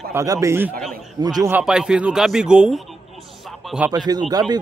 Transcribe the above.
Paga bem. Paga bem. Um dia um rapaz fez no Gabigol. O rapaz fez no Gabigol.